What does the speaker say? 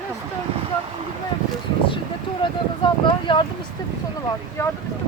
Store'unuzdan indirme yapıyorsunuz. Şiddete uğradığınız anda yardım iste butonu var. Yardım iste.